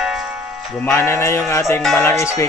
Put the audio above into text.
Gumana na yung ating malaki speaker.